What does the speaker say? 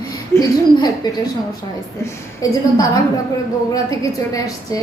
লিটন ভাইয়ের পেটের সমস্যা হয়েছে, এই জন্য তাড়াহুড়া করে বগুড়া থেকে চলে আসছে।